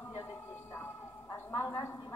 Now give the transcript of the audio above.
Días de fiesta. As mangas.